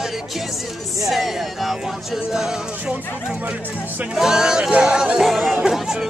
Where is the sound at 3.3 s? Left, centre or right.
Right.